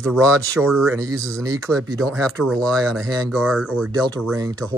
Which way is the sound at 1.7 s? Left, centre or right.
Centre.